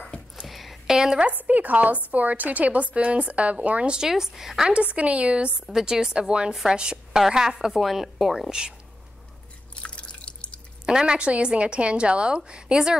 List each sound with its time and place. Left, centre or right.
0.5 s a sound: centre
1.2 s a woman's voice: right; by 4.6 s centre
4.6 s a woman's voice: right
5.7 s a woman's voice: centre
8.5 s a woman's voice: centre
9.8 s drip: left
10.9 s a woman's voice: centre